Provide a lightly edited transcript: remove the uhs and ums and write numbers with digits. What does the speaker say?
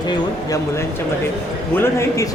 येऊन या मुलांच्यामध्ये, मुलं नाही ती.